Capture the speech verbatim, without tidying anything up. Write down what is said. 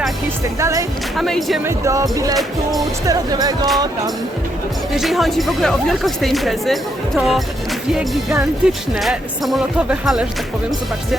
Jakieś i tak dalej, a my idziemy do biletu czterodniowego tam. Jeżeli chodzi w ogóle o wielkość tej imprezy, to dwie gigantyczne samolotowe hale, że tak powiem, zobaczcie.